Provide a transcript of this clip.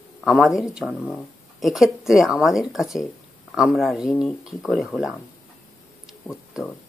আমাদের জন্ম, এক্ষেত্রে আমাদের কাছে আমরা ঋণী কি করে হলাম? উত্তর।